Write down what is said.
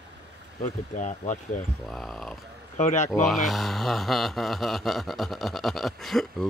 Look at that. Watch this. Wow. Kodak moment.